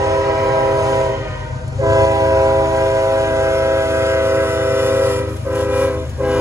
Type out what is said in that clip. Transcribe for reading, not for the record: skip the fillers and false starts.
(no speech)